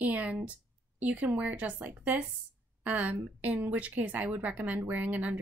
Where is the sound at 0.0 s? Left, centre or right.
Centre.